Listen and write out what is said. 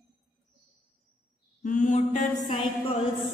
Motorcycles.